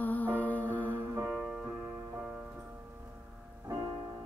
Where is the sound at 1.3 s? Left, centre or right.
Centre.